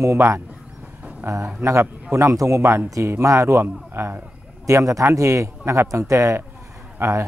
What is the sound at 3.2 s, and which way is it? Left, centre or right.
Speech, right.